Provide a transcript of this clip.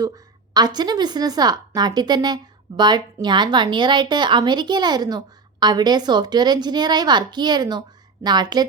അച്ഛന് ബിസിനസ്സാ നാട്ടിൽ തന്നെ. ബട്ട് ഞാൻ 1 ഇയർ ആയിട്ട് അമേരിക്കയിലായിരുന്നു. അവിടെ സോഫ്റ്റ്വെയർ എഞ്ചിനീയറായി വർക്ക് ചെയ്യായിരുന്നു. നാട്ടിലെ.